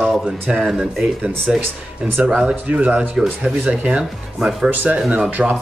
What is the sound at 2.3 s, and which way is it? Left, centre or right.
Speech, centre.